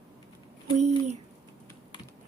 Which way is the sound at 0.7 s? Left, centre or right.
Right.